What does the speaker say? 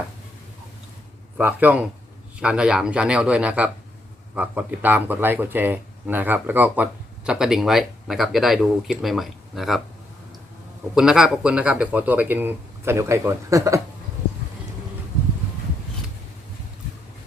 ฝากช่องชาญสยามชาแนลด้วยนะครับ ฝากกดติดตามกดไลค์กดแชร์นะครับ แล้วก็กดซับกระดิ่งไว้นะครับ จะได้ดูคลิปใหม่ๆนะครับ ขอบคุณนะครับขอบคุณนะครับ เดี๋ยวขอตัวไปกินข้าวเหนียวไก่ก่อน